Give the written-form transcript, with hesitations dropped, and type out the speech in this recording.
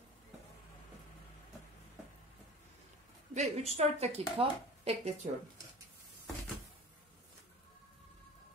Ve 3-4 dakika bekletiyorum.